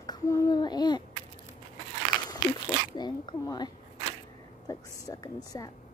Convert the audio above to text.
Come on, little ant. Poor thing, come on. It's like stuck in sap.